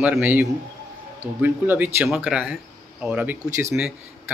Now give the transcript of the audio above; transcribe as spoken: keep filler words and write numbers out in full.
मैं ही हूँ, तो बिल्कुल अभी चमक रहा है और अभी कुछ इसमें।